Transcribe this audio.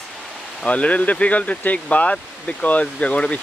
A little difficult to take bath because we are going to be